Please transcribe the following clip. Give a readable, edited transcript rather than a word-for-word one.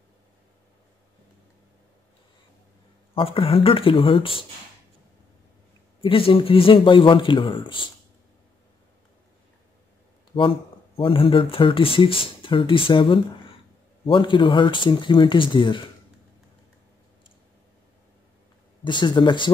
After 100 kilohertz, it is increasing by 1 kilohertz. 136, 37, 1 kilohertz increment is there. This is the maximum.